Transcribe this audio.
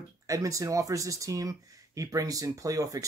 Edmundson offers this team. He brings in playoff